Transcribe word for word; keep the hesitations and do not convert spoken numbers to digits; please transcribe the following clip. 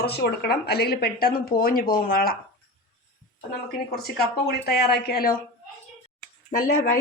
കുറച്ച് കൊടുക്കണം, അല്ലെങ്കിൽ പെട്ടെന്ന് പോഞ്ഞു പോകും വാള. അപ്പം നമുക്കിനി കുറച്ച് കപ്പ കൂടി തയ്യാറാക്കിയാലോ? നല്ല.